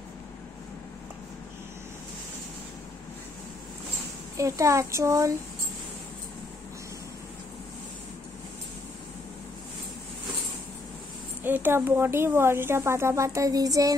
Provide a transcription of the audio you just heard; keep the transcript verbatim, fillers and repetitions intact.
এটা আঁচল, এটা বডি, বডিটা পাতা পাতা ডিজাইন।